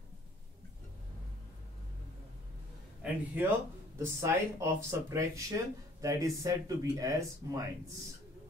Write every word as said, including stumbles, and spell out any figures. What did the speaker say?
And here the sign of subtraction, that is said to be as minus.